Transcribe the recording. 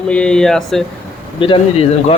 এই আছে বিরিয়ানি ডিজাইন।